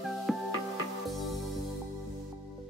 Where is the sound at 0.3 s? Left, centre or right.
Centre.